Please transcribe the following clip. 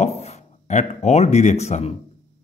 At all direction.